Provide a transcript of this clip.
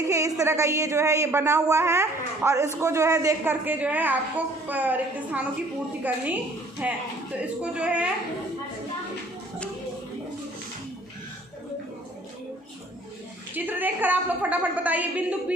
देखिए इस तरह का ये जो है ये बना हुआ है और इसको जो है देख करके जो है आपको रिक्त स्थानों की पूर्ति करनी है। तो इसको जो है चित्र देखकर आप लोग फटाफट बताइए। बिंदु।